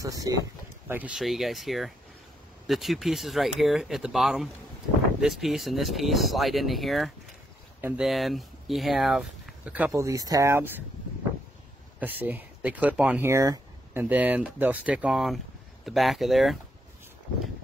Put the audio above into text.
Let's see if I can show you guys here. The two pieces right here at the bottom, this piece and this piece slide into here, and then you have a couple of these tabs. Let's see, they clip on here, and then they'll stick on the back of there.